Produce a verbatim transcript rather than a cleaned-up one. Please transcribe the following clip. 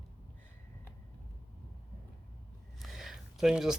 To im zostało.